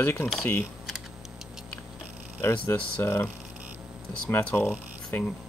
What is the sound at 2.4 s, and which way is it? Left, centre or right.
Speech, left.